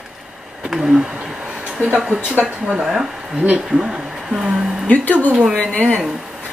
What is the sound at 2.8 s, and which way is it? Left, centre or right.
Speech, centre.